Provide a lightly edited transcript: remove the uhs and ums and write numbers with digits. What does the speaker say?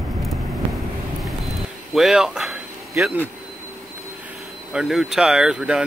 Well, getting our new tires. We're down